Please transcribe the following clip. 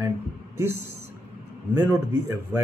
And this may not be a